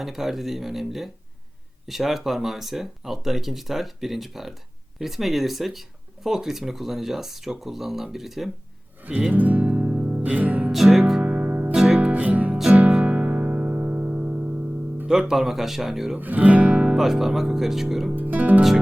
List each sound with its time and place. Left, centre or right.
0.0 s speech: centre
9.0 s music: right
10.7 s music: centre
11.2 s music: right
11.7 s music: centre
12.1 s music: right
15.0 s speech: centre
16.1 s music: right
16.9 s speech: centre
18.2 s speech: right